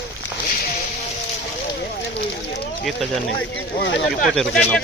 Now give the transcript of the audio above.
1071 રૂપિયાનો.